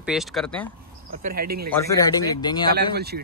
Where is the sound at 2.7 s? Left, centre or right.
Right.